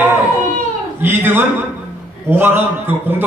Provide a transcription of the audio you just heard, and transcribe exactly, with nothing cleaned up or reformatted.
이 등은 오만 원 그 공동.